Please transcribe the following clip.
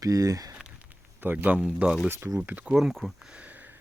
Так, дам, да, листову підкормку.